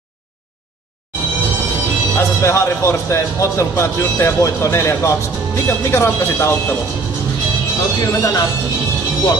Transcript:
SSV Harri Forsten, ottelu päättyi just teidän voittoon 4-2. Mikä ratkaisi tämä ottelu? No kyllä me tänään.